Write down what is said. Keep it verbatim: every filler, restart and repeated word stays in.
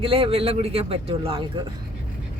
എങ്കിലേ വെള്ളം കുടിക്കാൻ പറ്റുള്ളൂ ആൾക്ക്.